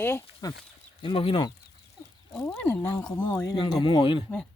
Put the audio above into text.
นั่นเห็นบ่พี่น้อง โอ้ยนั่นนั่งขโมยอยู่ นั่งขโมยอยู่นี่ แม่